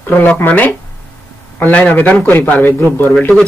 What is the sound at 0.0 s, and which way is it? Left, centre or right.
A man's voice, left.